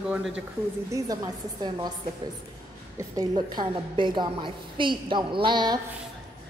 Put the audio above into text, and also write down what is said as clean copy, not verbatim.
Go in the jacuzzi. These are my sister-in-law slippers. If they look kind of big on my feet, don't laugh.